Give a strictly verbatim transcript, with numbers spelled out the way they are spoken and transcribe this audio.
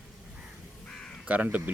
Current bill.